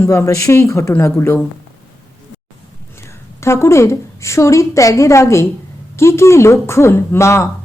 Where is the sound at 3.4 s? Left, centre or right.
Left.